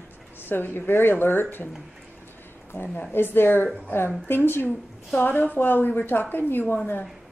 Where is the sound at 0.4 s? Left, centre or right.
Left.